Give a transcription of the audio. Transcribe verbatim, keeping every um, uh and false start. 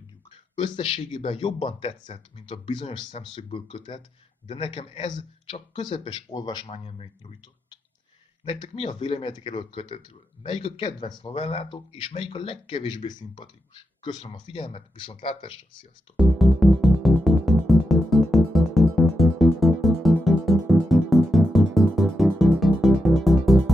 Összességében jobban tetszett, mint a bizonyos szemszögből kötet, de nekem ez csak közepes olvasmányélményt nyújtott. Nektek mi a véleményetek erről a kötetről? Melyik a kedvenc novellátok, és melyik a legkevésbé szimpatikus? Köszönöm a figyelmet, viszontlátásra, sziasztok!